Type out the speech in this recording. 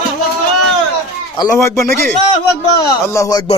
আল্লাহু আকবার নাকি? আল্লাহু আকবার।